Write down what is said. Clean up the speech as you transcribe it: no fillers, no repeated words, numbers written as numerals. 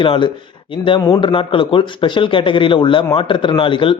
4 இந்த 3 நாட்களுக்குள் ஸ்பெஷல் கேட்டகரியில் உள்ள மாற்றுத்திறனாளிகள்.